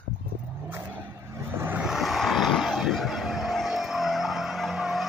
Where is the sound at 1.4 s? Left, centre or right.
Right.